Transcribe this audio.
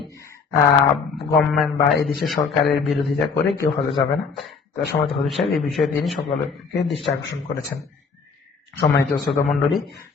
Government বা এদেশের সরকারের বিরোধিতা করে কেউ হজে যাবে না। তো সম্মানিত খতিব সাহেব এই বিষয়ে তিনি সকলকে দৃষ্টি আকর্ষণ করেছেন। সম্মানিত শ্রোতা মণ্ডলী।